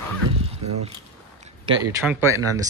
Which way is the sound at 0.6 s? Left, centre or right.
Right.